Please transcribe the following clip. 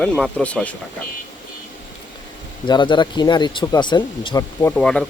মাত্র 600 টাকা। যারা যারা কেনার ইচ্ছুক আছেন ঝটপট অর্ডার।